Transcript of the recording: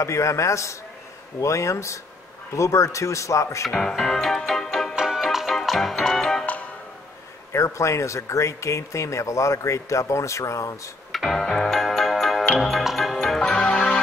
WMS, Williams, Bluebird 2 slot machine. Airplane is a great game theme. They have a lot of great bonus rounds.